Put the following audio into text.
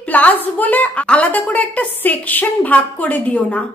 Plus বলে আলাদা করে একটা সেকশন ভাগ করে দিও না।